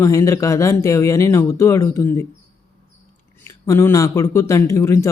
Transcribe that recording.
మహేంద్ర కాదా అని దేవయాని నవ్వుతూ అడుగుతుంది. మను నా కొడుకు తండ్రి గురించి.